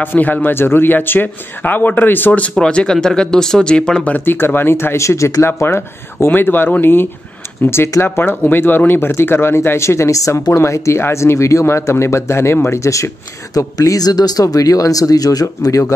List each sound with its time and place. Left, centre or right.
0.0 s speech: left
2.6 s speech: centre
4.2 s speech: left
5.6 s speech: left
13.6 s speech: left